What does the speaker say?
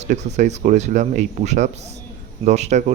Exercise করেছিলাম এই push আপস 10টা করে।